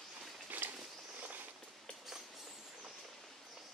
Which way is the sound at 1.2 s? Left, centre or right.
Right.